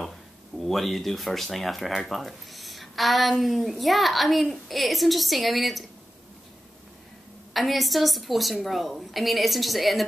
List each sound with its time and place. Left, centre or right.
0.6 s speech: centre
7.5 s speech: centre